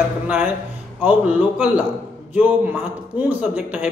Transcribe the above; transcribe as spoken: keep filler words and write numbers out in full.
करना है। और लोकल लॉ जो महत्वपूर्ण सब्जेक्ट है।